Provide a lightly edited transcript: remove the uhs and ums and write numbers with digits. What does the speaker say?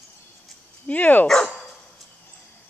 You.